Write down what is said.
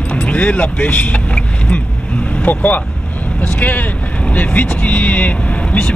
Et la pêche. Pourquoi? Parce que le vitsiky misy.